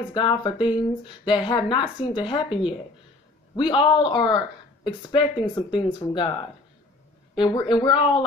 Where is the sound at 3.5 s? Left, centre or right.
Centre.